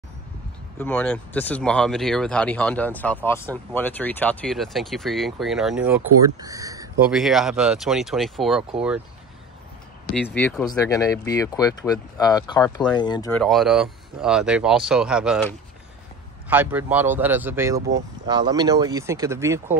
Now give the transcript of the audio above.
Good morning. This is Mohammed here with Howdy Honda in South Austin. Wanted to reach out to you to thank you for your inquiry in our new Accord. Over here, I have a 2024 Accord. These vehicles, they're going to be equipped with CarPlay, Android Auto. They've also have a hybrid model that is available. Let me know what you think of the vehicle.